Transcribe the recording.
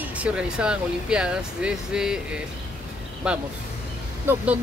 Se organizaban olimpiadas desde, vamos, no.